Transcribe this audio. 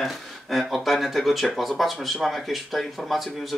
oddanie tego ciepła. Zobaczmy, czy mam jakieś tutaj informacje w języku.